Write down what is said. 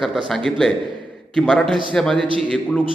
करता सांगितलंय की मराठा समाजाची एकलोक.